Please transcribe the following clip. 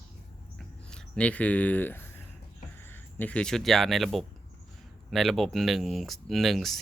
นี่คือชุดยาในระบบ 1 1